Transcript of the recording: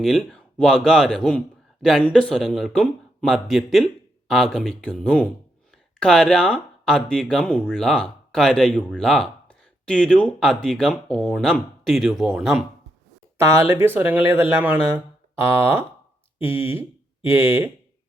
വകാരവും രണ്ട് സ്വരങ്ങൾക്കും മധ്യത്തിൽ ആഗമിക്കുന്നു. കര അധികമുള്ള കരയുള്ള, തിരു അധികം ഓണം തിരുവോണം. താലവ്യ സ്വരങ്ങൾ ഏതെല്ലാമാണ്? ആ, ഇ, എ.